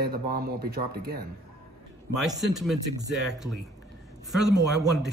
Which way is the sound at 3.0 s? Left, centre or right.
Right.